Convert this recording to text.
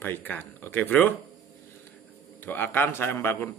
Kebaikan. Oke bro, doakan saya membangun.